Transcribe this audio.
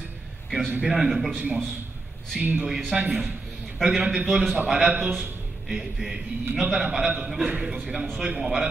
Que nos esperan en los próximos 5 o 10 años. Prácticamente todos los aparatos, y no tan aparatos, no cosas que consideramos hoy como aparatos,